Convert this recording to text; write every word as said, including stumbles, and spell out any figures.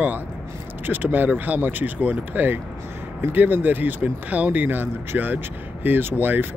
It's just a matter of how much he's going to pay. And given that he's been pounding on the judge, his wife,